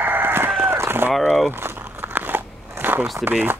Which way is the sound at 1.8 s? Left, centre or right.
Right.